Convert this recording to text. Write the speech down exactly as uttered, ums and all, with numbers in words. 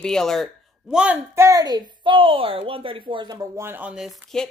B alert. one thirty-four. one thirty-four is number one on this kit.